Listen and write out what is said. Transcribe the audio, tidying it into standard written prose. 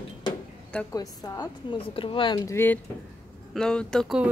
Такой сад. Мы закрываем дверь на вот такой.